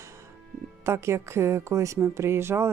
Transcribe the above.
Так як колись ми приїжджали.